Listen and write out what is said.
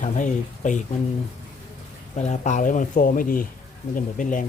ทำให้ปีกมัน เวลาปาไว้มันโฟไม่ดี มันจะเหมือนเป็นแรง